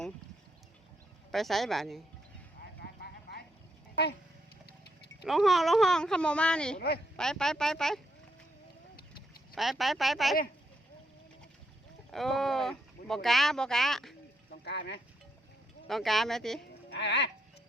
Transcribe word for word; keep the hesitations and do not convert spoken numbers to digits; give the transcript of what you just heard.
ไปไสบาดนี้ ไป ลงห้องลงห้องขโมมานี่ ไปไปไปไปไปไปไปไปโอ้บอกกล้าบอกกล้า ต้องกล้าไหม ต้องกล้าไหมติ ไปไป